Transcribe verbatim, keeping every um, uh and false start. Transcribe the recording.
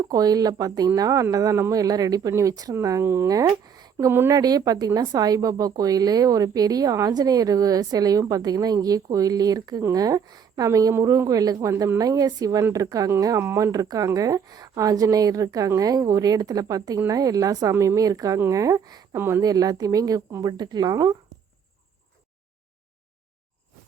கோயிலில் பார்த்திங்கன்னா அன்னதானமும் எல்லாம் ரெடி பண்ணி வச்சுருந்தாங்க. இங்கே முன்னாடியே பார்த்திங்கன்னா சாய்பாபா கோயில், ஒரு பெரிய ஆஞ்சநேயர் சிலையும் பார்த்திங்கன்னா இங்கேயே கோயிலே இருக்குங்க. நாம் இங்கே முருகன் கோயிலுக்கு வந்தோம்னா இங்கே சிவன் இருக்காங்க, அம்மன் இருக்காங்க, ஆஞ்சநேயர் இருக்காங்க. இங்கே ஒரே இடத்துல பார்த்திங்கன்னா எல்லா சாமியுமே இருக்காங்க. நம்ம வந்து எல்லாத்தையுமே இங்கே கும்பிட்டுக்கலாம்.